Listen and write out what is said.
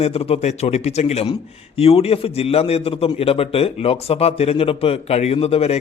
നേതൃത്വത്തെ ചൊടിപ്പിച്ചെങ്കിലും UDF ജില്ലാ നേതൃത്വം ഇടപെട്ട് ലോക്സഭാ തിരഞ്ഞെടുപ്പ് കഴിയുന്നതുവരെ.